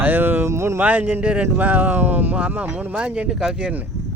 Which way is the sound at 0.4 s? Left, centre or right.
Right.